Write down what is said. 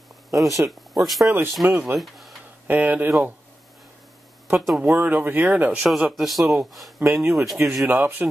Notice it works fairly smoothly, and it'll put the word over here. Now it shows up this little menu which gives you an option.